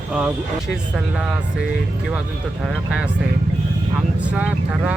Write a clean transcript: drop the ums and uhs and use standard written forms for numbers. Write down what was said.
विशेष सल्ला असेल किंवा अजून तो ठराव काय असेल, आमचा ठराव.